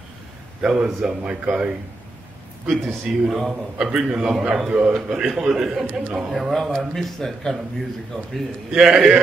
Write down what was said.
That was Maika'i. Good to see you, though. I bring your love back to everybody over there, you know. Yeah, well, I miss that kind of music up here. Yeah.